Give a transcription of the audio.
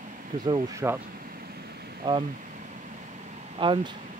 because they're all shut. And